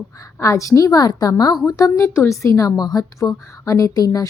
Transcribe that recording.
આજની વાર્તામાં હું તમને તુલસીના મહત્વ અને તેના